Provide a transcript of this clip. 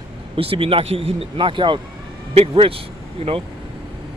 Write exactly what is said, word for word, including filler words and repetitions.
We see me knock he, he knock out Big Rich, you know.